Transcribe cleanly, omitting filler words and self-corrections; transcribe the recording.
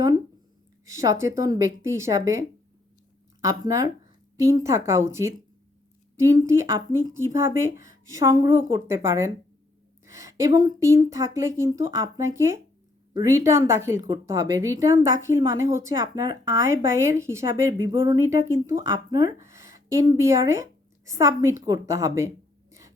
সচেতন ব্যক্তি হিসাবে আপনার টিন থাকা উচিত। টিনটি আপনি কিভাবে সংগ্রহ করতে পারেন এবং টিন থাকলে কিন্তু আপনাকে রিটার্ন দাখিল করতে হবে। রিটার্ন দাখিল মানে হচ্ছে আপনার আয় ব্যয়ের হিসাবের বিবরণীটা কিন্তু আপনার এনবিআরে সাবমিট করতে হবে।